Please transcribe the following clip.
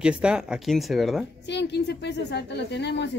Aquí está a 15, ¿verdad? Sí, en 15 pesos, ahorita lo tenemos.